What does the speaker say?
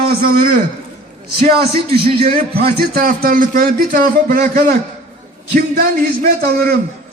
Azaları, siyasi düşünceleri, parti taraftarlıklarını bir tarafa bırakarak kimden hizmet alırım?